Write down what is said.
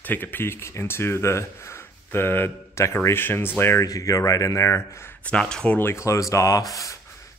Take a peek into the decorations layer. You could go right in there. It's not totally closed off.